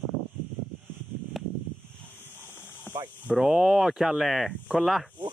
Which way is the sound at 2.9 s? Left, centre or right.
Left.